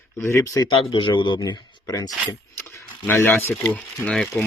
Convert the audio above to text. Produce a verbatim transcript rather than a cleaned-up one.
Тут гріпси і так дуже удобні, в принципі. На лясику, на якому.